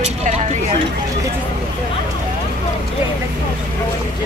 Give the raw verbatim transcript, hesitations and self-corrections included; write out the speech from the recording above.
Good, how are you?